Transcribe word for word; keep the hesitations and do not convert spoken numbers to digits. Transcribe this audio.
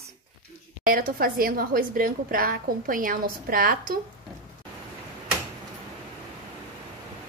Galera, eu tô fazendo um arroz branco pra acompanhar o nosso prato.